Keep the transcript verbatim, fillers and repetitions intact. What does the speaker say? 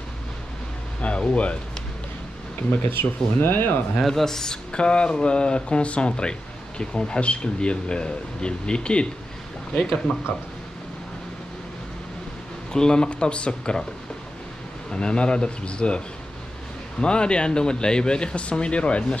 ها هو هذا كما كتشوفوا هنايا، هذا السكر concentré، كيكون بحال الشكل ديال ديال liquide، غير كتنقط كل نقطة بالسكره. أنا هنا راه درت بزاف. ناضي عندهم هاد اللعيبة هادي، خاصهم يديروا عندنا.